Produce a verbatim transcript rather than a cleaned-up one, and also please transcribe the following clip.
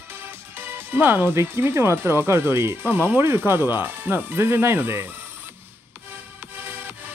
まあ、あの、デッキ見てもらったら分かる通り、まあ、守れるカードがな全然ないので、